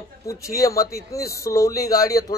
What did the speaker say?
पूछिए मत, इतनी स्लोली गाड़ी है। थोड़ा।